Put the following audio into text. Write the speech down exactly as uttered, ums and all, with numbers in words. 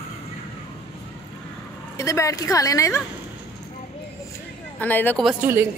इधर बैठ के खा लेना इधर। अनाइदा को बस झूले।